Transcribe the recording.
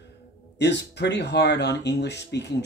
Is pretty hard on English-speaking.